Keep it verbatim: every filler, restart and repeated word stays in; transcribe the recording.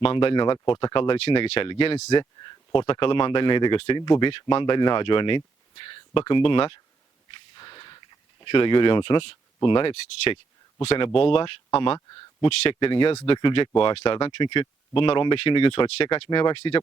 Mandalinalar, portakallar için de geçerli. Gelin size portakalı mandalinayı da göstereyim. Bu bir mandalina ağacı örneğin. Bakın bunlar, şurada görüyor musunuz? Bunlar hepsi çiçek. Bu sene bol var ama bu çiçeklerin yarısı dökülecek bu ağaçlardan. Çünkü bunlar on beş yirmi gün sonra çiçek açmaya başlayacak.